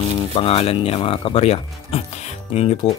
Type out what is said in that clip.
pangalan niya mga kabarya. Yun po.